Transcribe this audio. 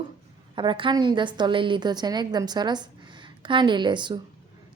આપણે ખાંડણી દસ્તો લઈ લીધો છે ને એકદમ સરસ ખાંડી લેશું.